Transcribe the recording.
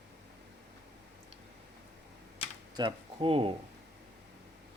จับคู่